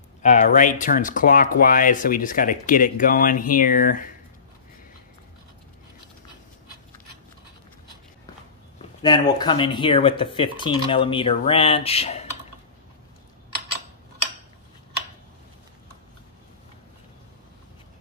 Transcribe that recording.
Right turns clockwise, so we just got to get it going here. Then we'll come in here with the 15 millimeter wrench.